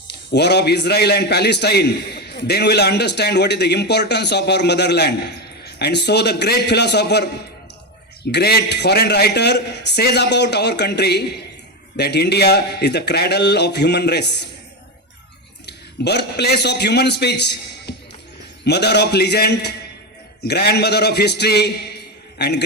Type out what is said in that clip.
War of Israel and Palestine, then we'll understand what is the importance of our motherland. And so the great philosopher, great foreign writer says about our country that India is the cradle of human race, birthplace of human speech, mother of legend, grandmother of history, and